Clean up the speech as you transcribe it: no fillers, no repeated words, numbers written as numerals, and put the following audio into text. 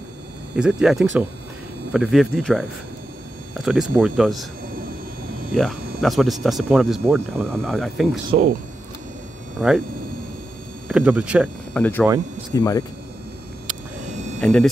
Is it? Yeah, I think so. For the VFD drive. That's what this board does. Yeah, that's the point of this board. I think so. Right? I could double check on the drawing, schematic. And then this